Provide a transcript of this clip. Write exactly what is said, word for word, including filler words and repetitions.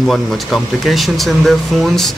Want much complications in their phones.